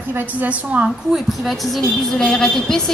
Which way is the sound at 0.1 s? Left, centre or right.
Centre.